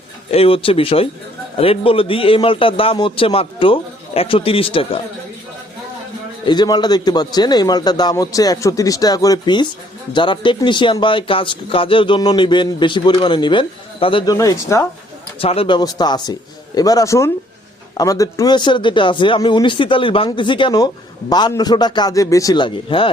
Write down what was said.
এই হচ্ছে বিষয়। রেট বলে দিই, এই মালটার দাম হচ্ছে মাত্র 130 টাকা। এই যে মালটা দেখতে পাচ্ছেন, এই মালটার দাম হচ্ছে 130 টাকা করে পিস। যারা টেকনিশিয়ান বা কাজের জন্য নেবেন, বেশি পরিমাণে নেবেন, তাদের জন্য এক্সট্রা ছাড়ের ব্যবস্থা আছে। এবার আসুন আমাদের 2S এর যেটা আছে, আমি 1943 ভাঙতেছি কেন, 5200টা কাজে বেশি লাগে। হ্যাঁ।